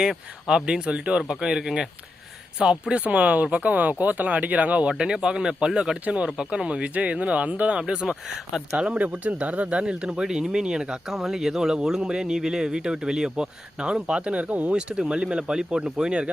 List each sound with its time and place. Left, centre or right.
0.0 s speech: centre
4.9 s speech: centre